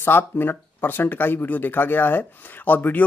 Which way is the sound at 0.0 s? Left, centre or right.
Left.